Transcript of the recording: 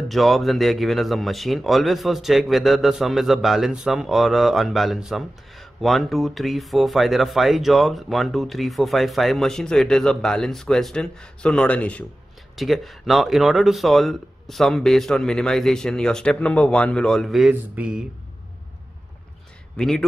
Jobs and they are given as a machine. Always first check whether the sum is a balanced sum or a unbalanced sum. 1, 2, 3, 4, 5. There are 5 jobs. 1, 2, 3, 4, 5, 5 machines. So it is a balanced question, so not an issue. Okay. Now in order to solve sum based on minimization, your step number 1 will always be, we need to